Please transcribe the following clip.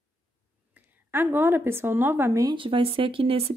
Agora, pessoal, novamente vai ser aqui nesse